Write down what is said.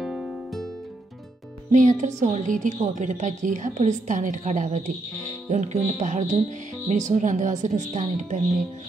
මේ අතර සෝල්හිදී කෝපයට පත් ජීහා පොලිස් ස්ථානයට කඩා වදී. යොන්කියුන්ට පහර දුන් මිනිසුන් රඳවා සිටින ස්ථානයට පැමිණේ.